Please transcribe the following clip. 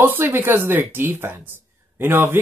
Mostly because of their defense. You know, if you